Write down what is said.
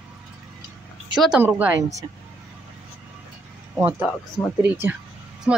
Чего там ругаемся? Вот так, смотрите.